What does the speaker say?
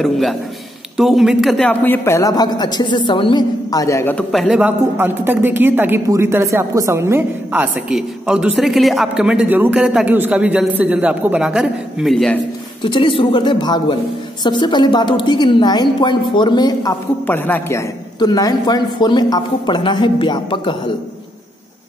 करूंगा। तो उम्मीद करते हैं आपको ये पहला भाग अच्छे से समझ में आ जाएगा। तो पहले भाग को अंत तक देखिए ताकि पूरी तरह से आपको समझ में आ सके, और दूसरे के लिए आप कमेंट जरूर करें ताकि उसका भी जल्द से जल्द आपको बनाकर मिल जाए। तो चलिए शुरू करते हैं भाग 1। सबसे पहले बात उठती है कि 9.4 में आपको पढ़ना क्या है। तो 9.4 में आपको पढ़ना है व्यापक हल।